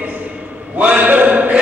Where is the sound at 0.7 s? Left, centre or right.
Right.